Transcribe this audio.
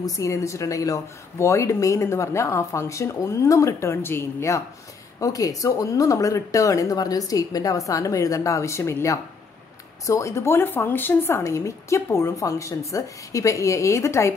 Use ചെയ്യുന്നതെന്ന് വെച്ചിട്ടുണ്ടെങ്കിലോ, void main എന്ന് പറഞ്ഞാൽ ആ ഫംഗ്ഷൻ ഒന്നും റിട്ടേൺ ചെയ്യില്ല. ഓക്കെ, സോ ഒന്നും നമ്മൾ റിട്ടേൺ എന്ന് പറഞ്ഞൊരു സ്റ്റേറ്റ്മെന്റ് അവസാനം എഴുതേണ്ട ആവശ്യമില്ല. സോ ഇതുപോലെ ഫങ്ഷൻസ് ആണെങ്കിൽ മിക്കപ്പോഴും ഫങ്ഷൻസ് ഇപ്പം ഏത് ടൈപ്പ്